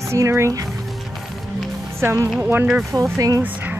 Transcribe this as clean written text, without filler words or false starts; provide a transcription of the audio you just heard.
Scenery, some wonderful things.